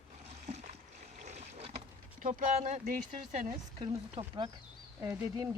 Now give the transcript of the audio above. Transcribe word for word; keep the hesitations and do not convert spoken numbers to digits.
Toprağını değiştirirseniz kırmızı toprak, dediğim gibi.